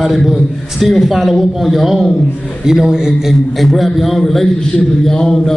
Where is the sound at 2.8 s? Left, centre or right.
Right.